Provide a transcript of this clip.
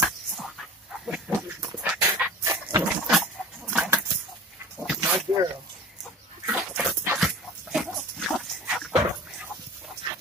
My girl.